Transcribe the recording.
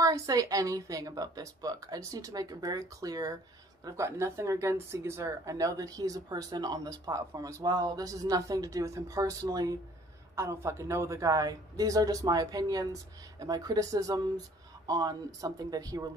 Before I say anything about this book, I just need to make it very clear that I've got nothing against Ceizar. I know that he's a person on this platform as well. This is nothing to do with him personally. I don't fucking know the guy. These are just my opinions and my criticisms on something that he released.